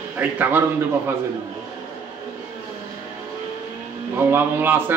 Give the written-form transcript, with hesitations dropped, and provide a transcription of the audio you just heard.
Eita, agora não deu pra fazer não. Vamos lá, vamos lá,